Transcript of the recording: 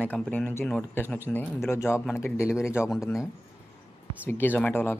Company నుంచి notification వచ్చింది. ఇందులో జాబ్ మనకి డెలివరీ జాబ్ ఉంటుంది, స్విగ్గీ జొమాటో లాగా.